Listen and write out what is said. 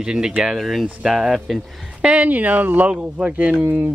Together and stuff, and you know, the local fucking